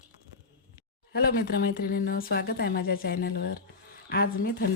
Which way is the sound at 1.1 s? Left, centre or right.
Left.